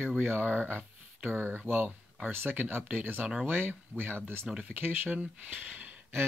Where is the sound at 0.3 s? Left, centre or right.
Right.